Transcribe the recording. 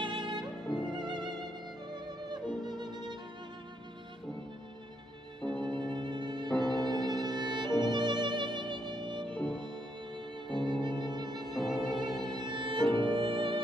(no speech)